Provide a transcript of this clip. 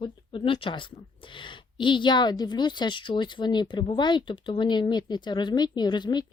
одночасно. І я дивлюся, що ось вони прибувають, тобто вони митниця розмитнює, розмитнює.